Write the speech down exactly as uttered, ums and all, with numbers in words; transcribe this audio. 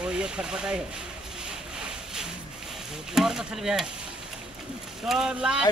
ये खटपटाई है। और मछली भी है। तो।